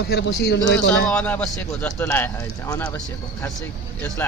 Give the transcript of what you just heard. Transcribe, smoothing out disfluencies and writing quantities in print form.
बसिरहनु भएको होला। अनावश्यक हो जस्तो लाग्यो, अनावश्यक हो खासै यसलाई।